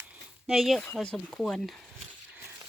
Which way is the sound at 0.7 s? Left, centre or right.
Centre.